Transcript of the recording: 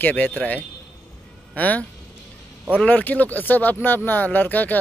के बैठ रहा है। हाँ, और लड़की लोग सब अपना अपना लड़का का।